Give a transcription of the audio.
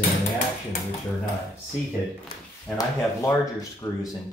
In the action which are not seated, and I have larger screws and